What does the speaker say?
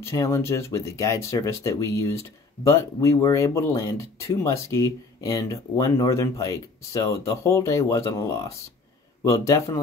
Challenges with the guide service that we used, but we were able to land 2 muskie and 1 northern pike, so the whole day wasn't a loss. We'll definitely